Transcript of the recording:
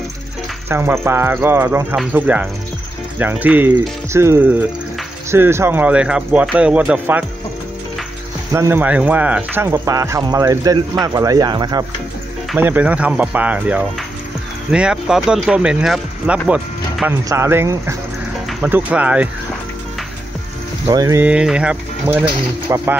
ช่างประปาก็ต้องทำทุกอย่าง อย่างที่ชื่อช่องเราเลยครับ Water What the fuck นั่นหมายถึงว่าช่างประปาทำอะไรได้มากกว่าหลายอย่างนะครับ ไม่จำเป็นต้องทำประปาอย่างเดียว นี่ครับต่อต้นตัวเหม็นครับ รับบทปั่นสาเล้ง บรรทุกทราย โดยมีนี่ครับมือหนึ่งประปา